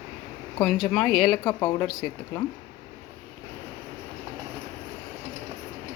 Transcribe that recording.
கொஞ்சமாக ஏலக்காய் பவுடர் சேர்த்துக்கலாம்.